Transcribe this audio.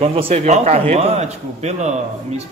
Quando você viu a carreta... Automático, pela minha